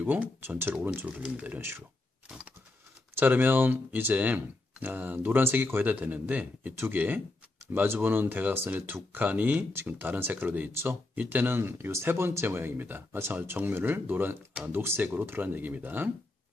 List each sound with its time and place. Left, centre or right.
0.0 s speech: right
0.6 s speech: right
1.0 s speech: right
3.2 s speech: right
6.7 s speech: right
7.7 s speech: right
10.4 s speech: right
10.8 s speech: right